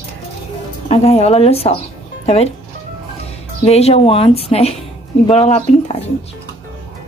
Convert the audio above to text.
A gaiola, olha só, tá vendo? Vejam antes, né? E bora lá pintar, gente.